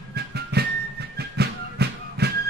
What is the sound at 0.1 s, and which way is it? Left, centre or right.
Music, right.